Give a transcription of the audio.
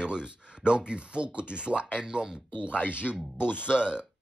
Donc, il faut que tu sois un homme courageux, bosseur.